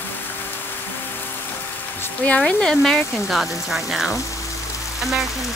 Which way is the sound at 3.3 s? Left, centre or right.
Centre.